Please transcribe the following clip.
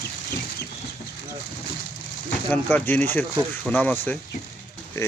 এখানকার জিনিসের খুব সুনাম আছে।